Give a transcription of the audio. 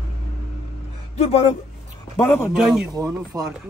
Dur bana bak Cangir. Konu farklı.